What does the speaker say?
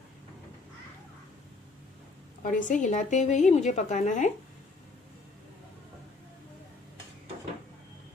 और इसे हिलाते हुए ही मुझे पकाना है।